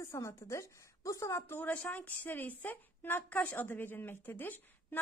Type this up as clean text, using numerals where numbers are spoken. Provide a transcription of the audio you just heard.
Sanatıdır. Bu sanatla uğraşan kişilere ise nakkaş adı verilmektedir.